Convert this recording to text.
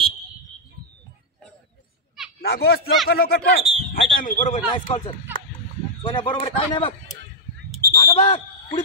नागोस, लवकर लवकर पळ. हाय टायमिंग बरोबर. Nice call sir. सोन्या बरोबर. काय नाही, बघ मागं बघ. पुढे.